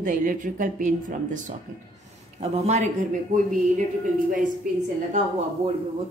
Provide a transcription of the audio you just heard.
The electrical pin from the socket. अब हमारे घर में कोई भी electrical device pin से लगा हुआ बोर्ड में।